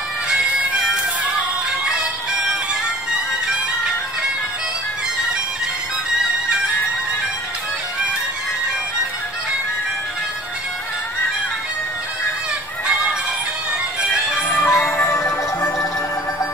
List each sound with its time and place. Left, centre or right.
0.5 s music: right
14.7 s music: left
15.1 s music: left